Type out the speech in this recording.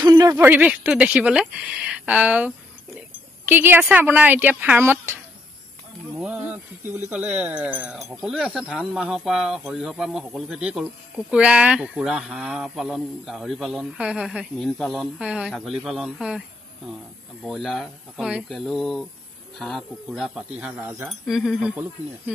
সুন্দৰ পৰিৱেশটো দেখিবলৈ। কি কি আছে আপোনাৰ এতিয়া ফাৰ্মত? মই কি কি বুলি ক'লে সকলোৱে আছে, ধান মাহৰ পৰা সৰিয়হৰ পৰা মই সকলো খেতিয়ে কৰোঁ। কুকুৰা, কুকুৰা, হাঁহ পালন, গাহৰি পালন, হয় হয় হয় মীন পালন, ছাগলী পালন, ব্ৰইলাৰ, আকৌ লোকেলো হাঁহ, কুকুৰা, পাতি হাঁহ, ৰাজহাঁহ, সকলোখিনি আছে।